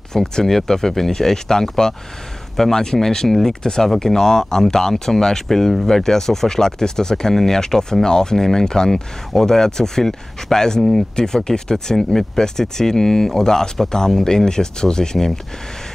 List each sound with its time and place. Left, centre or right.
0.1 s speech: centre
10.8 s speech: centre
11.3 s speech: left